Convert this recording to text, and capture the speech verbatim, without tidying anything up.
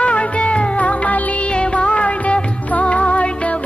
வாழ்க, அமளியே வாழ்க, வாழ்க.